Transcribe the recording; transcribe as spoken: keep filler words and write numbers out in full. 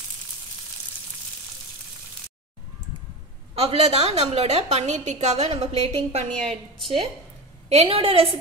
அவ்வளோதான், நம்மளோட பன்னீர் டிக்காவை நம்ம பிளேட்டிங் பண்ணியாயிடுச்சு. என்னோட ரெசிபி.